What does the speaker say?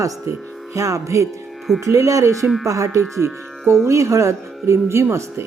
असते. ह्या आभेत फुटलेल्या रेशीम पहाटेची कोवळी हळद रिमझिम असते.